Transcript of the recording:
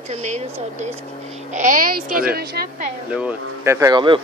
Também não sou desse. É, esqueci meu chapéu. Quer pegar o meu?